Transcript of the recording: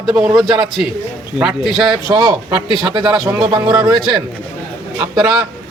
মাধ্যমে অনুরোধ জানাচ্ছি, প্রার্থী সাহেব সহ প্রার্থীর সাথে যারা সঙ্গপাঙ্গরা রয়েছেন, আপনারা।